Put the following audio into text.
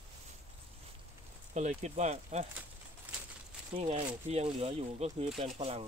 ก็เลยคิดว่าอ่ะ นี่ไงที่ยังเหลืออยู่ก็คือเป็นฝรั่ง